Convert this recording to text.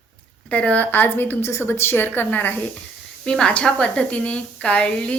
तर आज मी तुमच्यासोबत शेअर करणार आहे मी माझ्या पद्धतीने काळी.